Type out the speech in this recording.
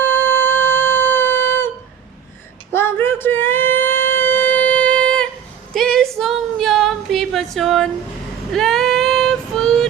ความรักแท้ ที่ทรงยอมพลีพระชนม์และฟื้น